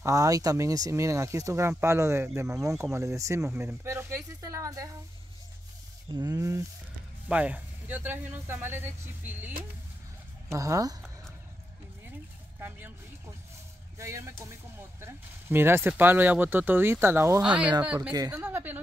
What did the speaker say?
Ay, también, miren, aquí está un gran palo de mamón, como le decimos, miren. ¿Pero qué hiciste en la bandeja? Vaya. Yo traje unos tamales de chipilín. Ajá. Y miren, están bien ricos. Yo ayer me comí como 3. Mira, este palo ya botó todita la hoja, mira, porque...